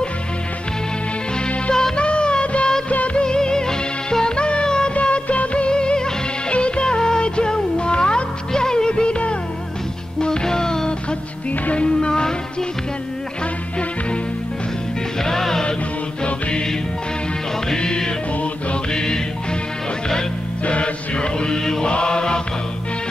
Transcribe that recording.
فماذا تبيع، فماذا تبيع إذا جوعتك البلاد وضاقت بدمعتك الحدقة؟ البلاد تضيق تضيق تضيق وتتسع الورقة.